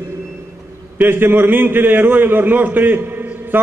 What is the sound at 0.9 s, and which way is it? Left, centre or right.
A man's voice, right.